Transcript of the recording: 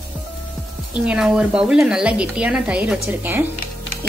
இங்கே நான் ஒரு பவுலில் நல்லா கெட்டியான தயிர் வச்சுருக்கேன்.